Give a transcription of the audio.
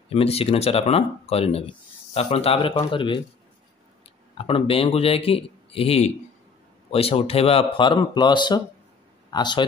ଏମିତି ସିଗ୍ନେଚର୍ ଆପଣ କରିନେବେ। ତ ଆପଣ ତାପରେ କ'ଣ କରିବେ? ଆପଣ ବ୍ୟାଙ୍କକୁ ଯାଇକି ଏହି ପଇସା ଉଠାଇବା ଫର୍ମ ପ୍ଲସ୍ ଆ ସହିତ।